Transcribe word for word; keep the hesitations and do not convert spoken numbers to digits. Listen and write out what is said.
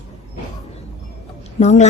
น้อง